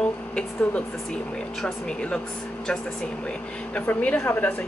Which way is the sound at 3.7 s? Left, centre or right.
Left.